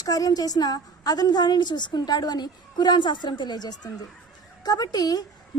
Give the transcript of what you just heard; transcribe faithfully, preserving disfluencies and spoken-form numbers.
కార్యం చేసినా అతను దానిని చూసుకుంటాడు అని ఖురాన్ శాస్త్రం తెలియజేస్తుంది. కాబట్టి.